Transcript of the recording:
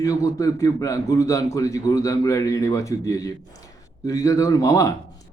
করতে কেউ গরু দান করেছে, গরু দান করে একটা এঁড়ে বাছুর দিয়েছে। তো হৃদয় তখন মামা।